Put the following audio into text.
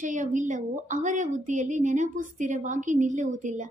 ವಿಷಯವಿಲ್ಲವೋ ಅವರ ಬುದ್ಧಿಯಲ್ಲಿ ನೆನಪು ಸ್ಥಿರವಾಗಿ ನಿಲ್ಲುವುದಿಲ್ಲ.